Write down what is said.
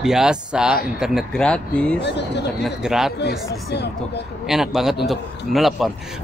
Biasa, internet gratis di sini tuh enak banget untuk nelepon.